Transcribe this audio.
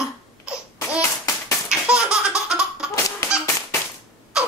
(no speech)